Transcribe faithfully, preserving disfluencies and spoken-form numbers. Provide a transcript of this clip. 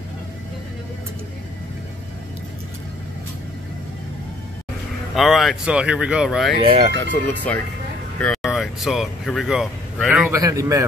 All right, so here we go, right? Yeah. That's what it looks like. Here, all right, so here we go. Ready? Harold the Handyman.